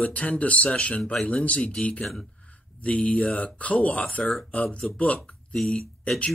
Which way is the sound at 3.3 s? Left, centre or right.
Left.